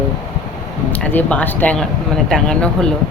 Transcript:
আজকে বাঁশ টাঙানো হলো।